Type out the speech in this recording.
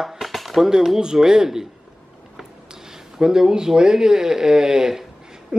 Quando eu uso ele,